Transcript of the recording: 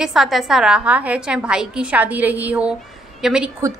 साथ ऐसा रहा है, चाहे भाई की शादी रही हो या मेरी खुद।